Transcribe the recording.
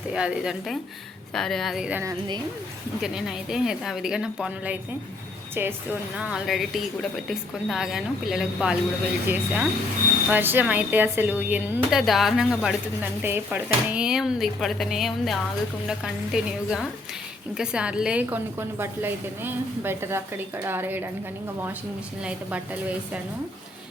అది ఇదంటే సరే అది ఇది అని అంది. ఇంకా నేనైతే యథావిధిగా నా పనులు అయితే చేస్తూ ఉన్నా. ఆల్రెడీ టీ కూడా పెట్టేసుకొని తాగాను, పిల్లలకు పాలు కూడా వేడి చేసా. వర్షం అయితే అసలు ఎంత దారుణంగా పడుతుందంటే పడుతూనే ఉంది, పడుతూనే ఉంది, ఆగకుండా కంటిన్యూగా. ఇంకా సర్లే కొన్ని కొన్ని బట్టలు అయితేనే బెటర్ అక్కడిక్కడ ఆరేయడానికి అని ఇంకా వాషింగ్ మిషన్లో అయితే బట్టలు వేసాను.